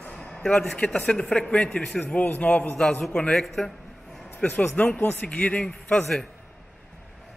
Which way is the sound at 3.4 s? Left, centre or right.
Centre.